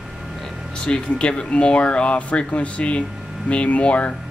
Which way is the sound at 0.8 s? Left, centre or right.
Left.